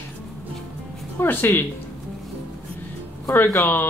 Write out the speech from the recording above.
Horsea, Porygon.